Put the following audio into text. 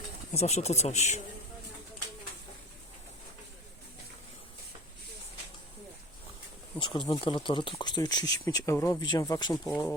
Zawsze to coś. Na przykład wentylatory to kosztuje 35 euro. Widziałem w Action po